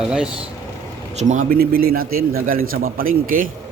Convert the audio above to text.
Guys, so mga binibili natin na galing sa mga palengke.